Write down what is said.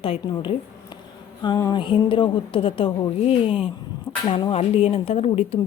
ಆಯ್ತು ನೋಡಿರಿ. ಹಿಂದಿರೋ ಹುತ್ತದತ್ತ ಹೋಗಿ ನಾನು ಅಲ್ಲಿ ಏನಂತಂದ್ರೆ ಉಡಿ ತುಂಬಿ.